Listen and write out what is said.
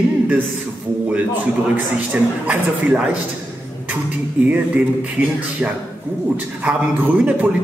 Kindeswohl zu berücksichtigen. Also vielleicht tut die Ehe dem Kind ja gut. Haben grüne Politiker